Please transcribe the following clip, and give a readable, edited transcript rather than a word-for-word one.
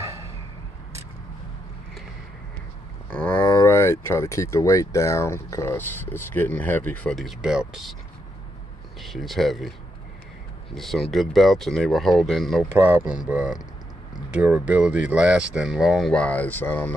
All right, try to keep the weight down because it's getting heavy for these belts. She's heavy. There's some good belts and they were holding no problem, but durability lasting long wise, I don't know.